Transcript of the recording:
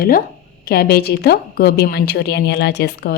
క్యాబేజీతో gobi Manchurian ఎలా చేసుకోవాలి.